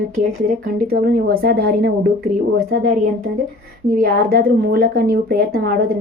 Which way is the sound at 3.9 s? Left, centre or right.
Right.